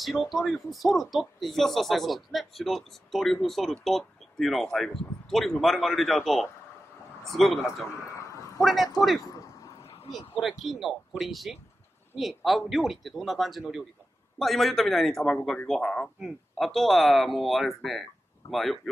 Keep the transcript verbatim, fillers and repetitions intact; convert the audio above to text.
白トリュフソルトっていうそうそうそうそう。ね。白トリュフソルトっていうのを配合します。トリュフ丸々入れちゃうとすごいことになっちゃうんで。これね、トリュフにこれ金のコリンシに合う料理ってどんな感じの料理か。まあ今言ったみたいに卵かけご飯、うん、あとはもうあれですね、まあよ。